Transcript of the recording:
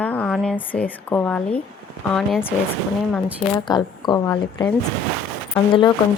Onions వేసుకోవాలి. Onions వేసుకొని మంచిగా కలుపుకోవాలి ఫ్రెండ్స్. అందులో కొంచెం.